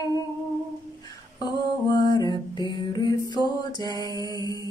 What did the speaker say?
Oh, what a beautiful day.